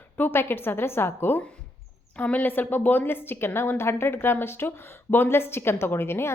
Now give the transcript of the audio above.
2 packets ಆದರೆ ಸಾಕು. ಆಮೇಲೆ ಸ್ವಲ್ಪ ಬೋನ್ಲೆಸ್ ಚಿಕನ್ನ ಒಂದು 100 ಗ್ರಾಮಷ್ಟು ಬೋನ್ಲೆಸ್ ಚಿಕನ್ ತೊಗೊಂಡಿದ್ದೀನಿ.